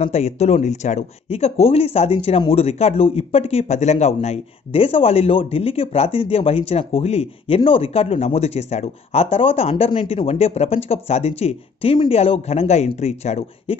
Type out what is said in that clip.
అంత ఎత్తులో నిలిచాడు. ఇక కోహ్లీ సాధించిన 3 రికార్డులు ఇప్పటికీ పదిలంగా ఉన్నాయి. దేశవాళీల్లో ఢిల్లీకి ప్రాతినిధ్యం వహించిన కోహ్లీ ఎన్నో రికార్డులు నమోదు చేశాడు. ఆ తర్వాత అండర్-19 వన్డే ప్రపంచ కప్ సాధించి టీమిండియాలో ఘనంగా ఎంట్రీ ఇచ్చాడు. ఇక